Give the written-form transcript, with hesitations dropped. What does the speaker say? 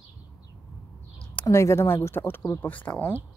No i wiadomo, jak już to oczko by powstało,